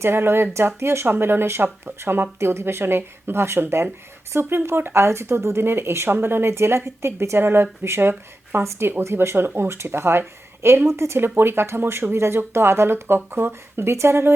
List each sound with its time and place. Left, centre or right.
0.0 s speech: right